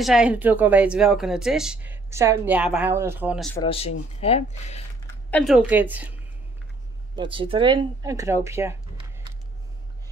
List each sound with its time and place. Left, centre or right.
0.0 s a woman's voice: centre
3.5 s speech: centre
5.3 s a woman's voice: centre
7.2 s speech: centre